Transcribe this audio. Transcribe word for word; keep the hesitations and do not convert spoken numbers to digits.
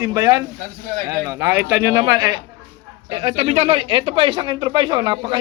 Din ba yan? Ayan, oh, nakita nyo naman. Eh, eh, eh, tabi dyan, oy. Ito pa isang enterprise, oh, napaka.